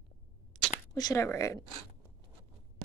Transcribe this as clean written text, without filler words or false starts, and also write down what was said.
What should I write?